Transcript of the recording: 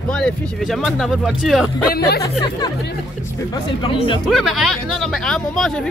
Bon, les filles, je vais jamais entrer dans votre voiture. Mais moi, je sais conduire. Je vais passer le permis bientôt. Oui, mais non, mais à un moment, j'ai vu.